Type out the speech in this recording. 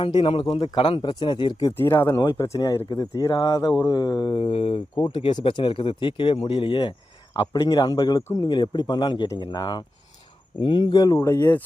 தாண்டி நம்மளுக்கு வந்து கடன் பிரச்சனை தீர்க்கு, தீராத நோய் பிரச்சனையாக இருக்குது, தீராத ஒரு கோர்ட்டு கேஸ் பிரச்சனை இருக்குது, தீர்க்கவே முடியலையே அப்படிங்கிற அன்பர்களுக்கும் நீங்கள் எப்படி பண்ணலான்னு கேட்டிங்கன்னா, உங்களுடைய